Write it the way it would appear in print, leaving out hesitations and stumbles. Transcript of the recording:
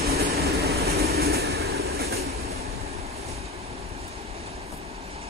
(no speech)